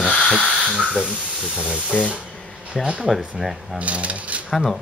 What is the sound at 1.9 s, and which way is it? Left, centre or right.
Speech, left.